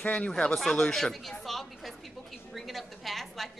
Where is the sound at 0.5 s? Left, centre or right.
Centre.